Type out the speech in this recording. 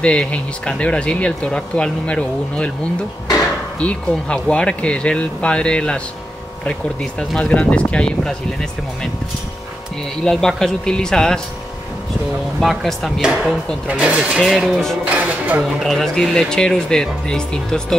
De Gengis Khan de Brasil y el toro actual número 1 del mundo, y con Jaguar, que es el padre de las recordistas más grandes que hay en Brasil en este momento. Y las vacas utilizadas son vacas también con controles lecheros, con razas gris lecheros de distintos toros.